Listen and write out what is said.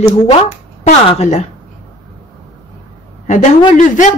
اللي هو parle. هذا هو le verbe.